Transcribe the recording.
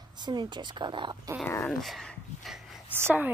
Cindy just got out, and sorry.